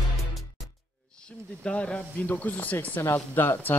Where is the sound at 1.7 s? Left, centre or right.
Left.